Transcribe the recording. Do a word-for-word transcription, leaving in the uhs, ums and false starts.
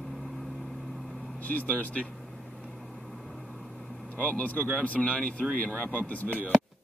She's thirsty. Well, let's go grab some ninety-three and wrap up this video.